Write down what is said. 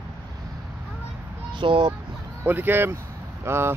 So, ওদিকে।